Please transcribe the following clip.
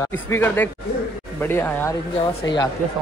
Speaker देख बढ़िया यार, इनकी आवाज़ सही आती है।